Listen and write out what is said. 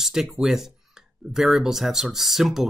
Stick with variables that have sort of simple